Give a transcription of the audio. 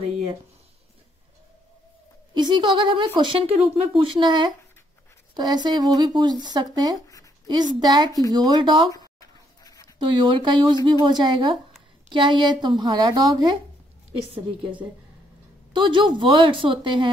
रही है। इसी को अगर हमें क्वेश्चन के रूप में पूछना है तो ऐसे वो भी पूछ सकते हैं, is that your dog, तो योर का यूज भी हो जाएगा, क्या यह तुम्हारा डॉग है, इस तरीके से। तो जो वर्ड्स होते हैं।